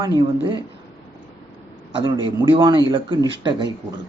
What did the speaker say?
நீ வந்து அதனுடைய முடிவான இலக்கு நிஷ்டை கை கூடுறது.